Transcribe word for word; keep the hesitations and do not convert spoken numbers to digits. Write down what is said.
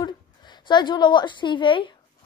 So do you want to watch T V?